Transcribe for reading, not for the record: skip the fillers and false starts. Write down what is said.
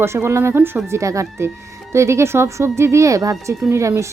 বসে পড়লাম এখন সবজিটা কাটতে। তো এদিকে সব সবজি দিয়ে ভাবছি একটু নিরামিষ।